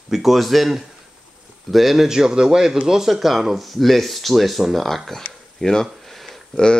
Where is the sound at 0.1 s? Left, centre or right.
Centre.